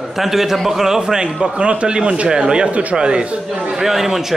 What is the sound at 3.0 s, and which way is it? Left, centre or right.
Speech, right.